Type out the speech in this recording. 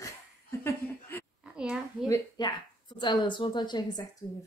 Ja, hier. Ja, vertel eens, wat had jij gezegd toen je